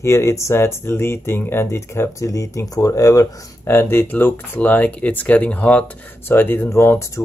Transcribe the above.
Here it said deleting, and it kept deleting forever, and it looked like it's getting hot, so I didn't want to